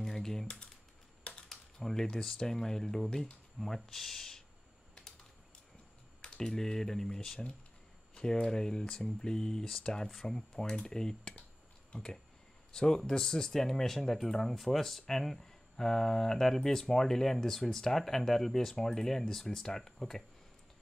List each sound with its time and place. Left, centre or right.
0.0 s typing: centre
1.5 s speech: centre
6.2 s speech: centre